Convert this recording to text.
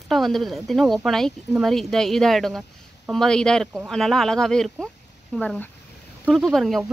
வந்து பார்த்தீங்கன்னா ஓப்பன் ஆகி இந்த மாதிரி இதாகிடுங்க. ரொம்ப இதாக இருக்கும், அதனால் அழகாகவே இருக்கும். பாருங்கள் துளுப்பு பாருங்கள்.